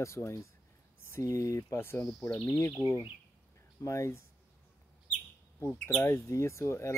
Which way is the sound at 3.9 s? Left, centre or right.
Left.